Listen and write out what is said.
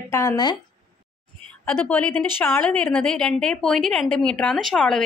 ആണ്. അതുപോലെ ഇതിന്റെ ഷാള് വരുന്നത് 2.2 മീറ്ററാണ് ഷാള്.